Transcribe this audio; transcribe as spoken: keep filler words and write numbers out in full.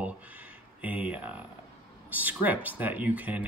A uh, script that you can